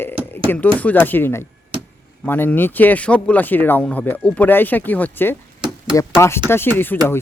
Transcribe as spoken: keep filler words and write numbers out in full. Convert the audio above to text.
কিন্তু সোজা সিঁড়ি নাই, মানে নিচে সবগুলা সিঁড়ি রাউন্ড হবে। উপরে আইসা কি হচ্ছে যে পাঁচটা সিঁড়ি সোজা হয়েছে।